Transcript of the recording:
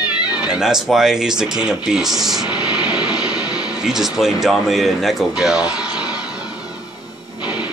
And that's why he's the king of beasts. He just plain dominated Nekogal.